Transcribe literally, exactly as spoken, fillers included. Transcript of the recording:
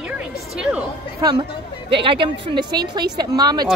Earrings too. From I got them from the same place that Mama.